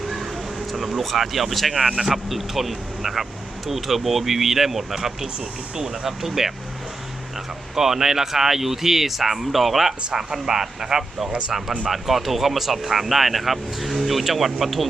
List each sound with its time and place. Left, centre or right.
0.8 s speech: centre; by 6.1 s right
6.1 s speech: centre
10.1 s speech: centre
11.3 s speech: right
11.9 s speech: centre